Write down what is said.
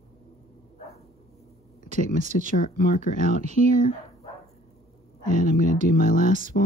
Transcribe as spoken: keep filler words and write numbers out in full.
Take my stitch marker out here, and I'm gonna do my last one.